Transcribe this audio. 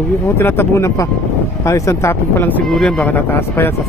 Oh, tinatabunan pa. Isang topping pa lang siguro yan. Baka tataas pa yan sa